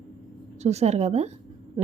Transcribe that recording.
చూసారు కదా.